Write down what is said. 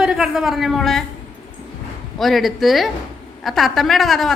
ഒരു കഥ പറഞ്ഞ മോളെ. ഒരിടത്ത് ആ തത്തമ്മയുടെ കഥ.